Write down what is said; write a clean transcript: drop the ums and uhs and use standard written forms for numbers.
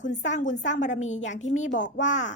คุณสร้างบุญสร้างบารมีอย่างที่มี่บอกว่า